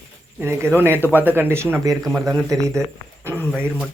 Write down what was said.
எனக்கு ஏதோ நேற்று பார்த்த கண்டிஷன் அப்படியே இருக்க மாதிரி தாங்க தெரியுது. வயிறு மட்டும்.